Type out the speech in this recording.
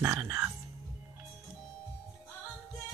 Not enough.